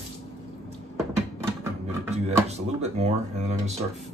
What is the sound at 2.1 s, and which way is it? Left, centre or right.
Speech, right.